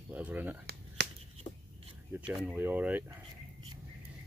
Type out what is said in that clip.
whatever in it, you're generally alright.